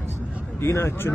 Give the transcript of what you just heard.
ዲናችን።